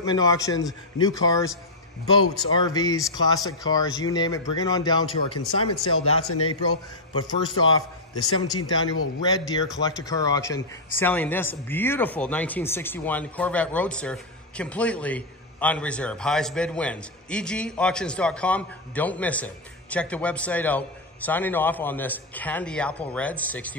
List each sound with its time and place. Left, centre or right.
0.0 s speech: centre
2.5 s speech: centre
5.4 s a man's voice: left
7.2 s speech: centre